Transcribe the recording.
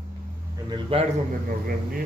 En el bar donde nos reunimos.